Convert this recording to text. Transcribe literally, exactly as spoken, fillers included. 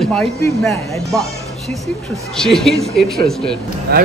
Might be mad, but she's interested. She's interested.